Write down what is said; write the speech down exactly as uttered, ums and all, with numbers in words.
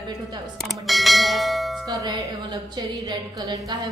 होता है उसका मटेरियल है, इसका रेड मतलब cherry red colour का है।